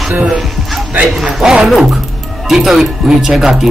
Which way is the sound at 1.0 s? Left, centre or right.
Centre.